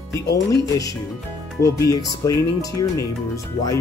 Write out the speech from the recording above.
The only issue will be explaining to your neighbors why